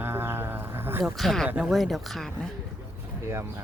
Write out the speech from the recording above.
เดี๋ยวขาดนะเว้ย เดี๋ยวขาดนะ เตรียม